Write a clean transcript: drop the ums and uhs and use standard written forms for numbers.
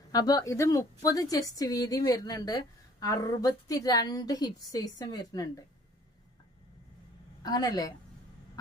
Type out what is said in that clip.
അപ്പൊ ഇത് 30 ചെസ്റ്റ് വീതിയും വരുന്നുണ്ട്, 62 ഹിപ് സൈസും വരുന്നുണ്ട്. അങ്ങനല്ലേ?